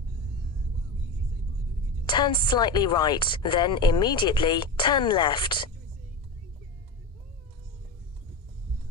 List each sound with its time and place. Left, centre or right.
2.0 s speech: centre